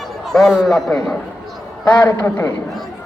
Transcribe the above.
বল্লাতে তারকিতে।